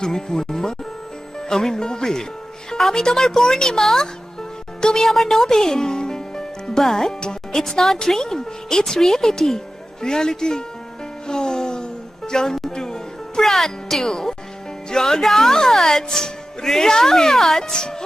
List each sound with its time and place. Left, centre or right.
0.0 s speech: centre
11.3 s a sound: centre
12.7 s music: centre
13.4 s speech: centre